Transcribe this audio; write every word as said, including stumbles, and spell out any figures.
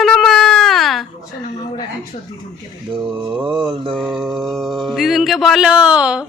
মা। দোল দোল। দিদুনকে বলো।